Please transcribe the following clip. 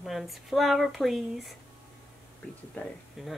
Mine's flower, please. Beach is better. No.